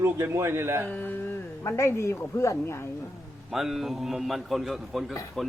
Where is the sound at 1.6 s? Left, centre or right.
Left.